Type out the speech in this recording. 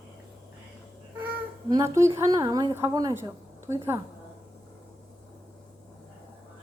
না, তুই খা না, আমি খাবো না এসব, তুই খা।